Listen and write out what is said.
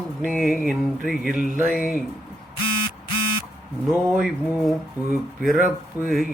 நீ இன்றி இல்லை. நோய் மூப்பு பிறப்பு.